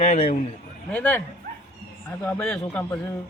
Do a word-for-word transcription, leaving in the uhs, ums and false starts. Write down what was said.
ના ના, એવું નહીં. નહીં થાય ને? હા, તો આ બધા છોકરા પછી.